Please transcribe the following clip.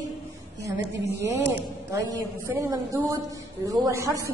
فيها مد بالياء. طيب وفين الممدود اللي هو الحرف؟